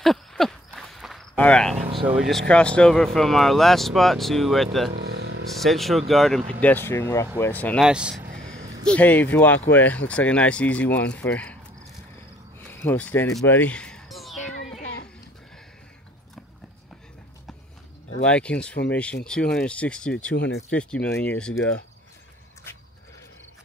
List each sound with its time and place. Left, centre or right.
0.0 s walk: centre
1.8 s vehicle: right
2.0 s speech: centre
5.1 s a sound: right
5.6 s speech: centre
12.5 s a sound: centre
18.2 s speech: centre
20.3 s speech: left
20.7 s speech: centre